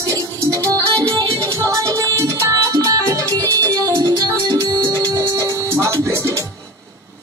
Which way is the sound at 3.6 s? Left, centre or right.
Right.